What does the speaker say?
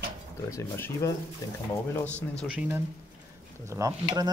Da ist immer Schieber, den kann man runterlassen in so Schienen. Da ist eine Lampe drin.